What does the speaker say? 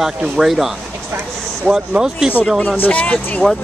Radon. What most people don't understand, what